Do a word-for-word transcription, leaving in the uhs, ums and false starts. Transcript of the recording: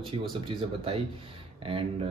वो सब चीज़ें बताई एंड।